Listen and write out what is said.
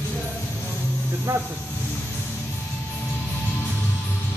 15.